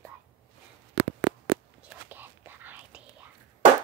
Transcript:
But you get the idea.